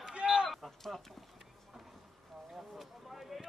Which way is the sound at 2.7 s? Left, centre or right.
Centre.